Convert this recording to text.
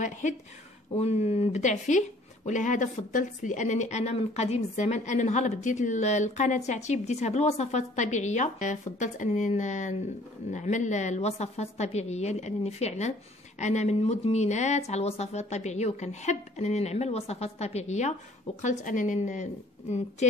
واحد ونبدع فيه. ولهذا فضلت، لأنني أنا من قديم الزمان، أنا نهار بديت القناة تاعتي بديتها بالوصفات الطبيعية، فضلت انني نعمل الوصفات الطبيعية لأنني فعلا أنا من مدمنات على الوصفات الطبيعية، وكنحب انني نعمل وصفات طبيعية، وقلت انني.